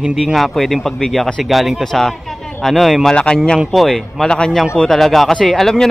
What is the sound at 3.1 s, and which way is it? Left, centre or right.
Speech, centre.